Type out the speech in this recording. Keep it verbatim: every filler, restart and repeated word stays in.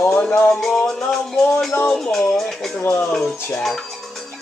No more, no more, no more. Hit the road, Jack.